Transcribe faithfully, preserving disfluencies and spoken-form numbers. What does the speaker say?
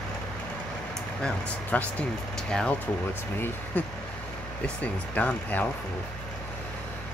Wow, it's thrusting the towel towards me. This thing's darn powerful.